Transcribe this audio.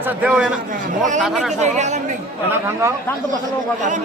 আচ্ছা, দেও এনা, মোর কথাটা শোনো। এনা ভাঙাও।